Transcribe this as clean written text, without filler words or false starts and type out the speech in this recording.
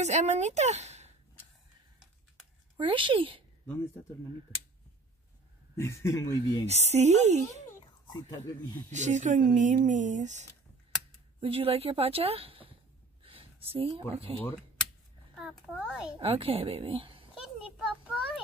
Where's Hermanita? Where is she? ¿Dónde está tu hermanita? Sí, muy bien. Sí. Sí, está durmiendo. She's going mimis. Would you like your pacha? Sí? Okay. Por favor. Papoy. Okay, baby. Papoy.